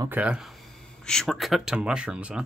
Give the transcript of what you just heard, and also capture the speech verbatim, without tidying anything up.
Okay. Shortcut to mushrooms, huh?